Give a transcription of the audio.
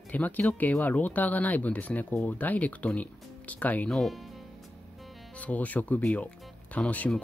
手巻き時計はローターがない分ですね、こうダイレクトに機械の装飾美を楽しむ。